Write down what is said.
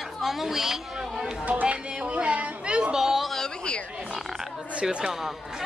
On the Wii, and then we have foosball over here. All right, let's see what's going on.